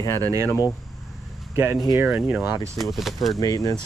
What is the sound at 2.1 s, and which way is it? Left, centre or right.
Speech, centre.